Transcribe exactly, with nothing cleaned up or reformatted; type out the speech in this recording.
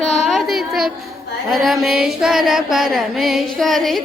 Parameshwara Parameshwari.